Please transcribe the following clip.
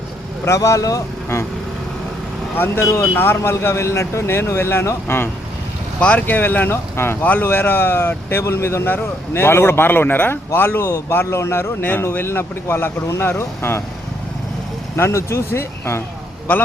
ప్రభాలో అందరూ నార్మల్గా వెళ్ళినట్టు నేను వెళ్ళాను. బార్కే వెళ్ళాను. వాళ్ళు వేరే టేబుల్ మీద ఉన్నారు. వాళ్ళు కూడా బార్లో ఉన్నారా? వాళ్ళు బార్లో ఉన్నారు. నేను వెళ్ళినప్పటికి వాళ్ళు అక్కడ ఉన్నారు. నన్ను చూసి బలం.